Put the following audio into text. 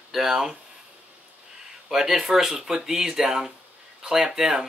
Down. What I did first was put these down, clamp them.